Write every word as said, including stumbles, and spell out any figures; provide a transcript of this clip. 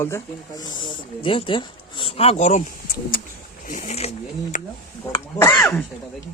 দে দে, হ্যাঁ গরম। ইয়ে নিয়েছিলাম, সেটা দেখি।